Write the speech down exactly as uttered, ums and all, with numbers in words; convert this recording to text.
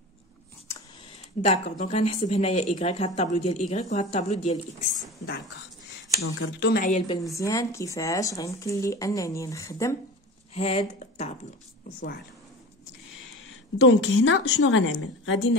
D'accord, donc غنحسب هنايا y، هاد الطابلو ديال y وهاد الطابلو ديال x. D'accord, donc ردوا معايا البال مزيان كيفاش غيمكن لي انني نخدم هاد ال tableau. Voilà, donc هنا شنو غنعمل؟ غادي.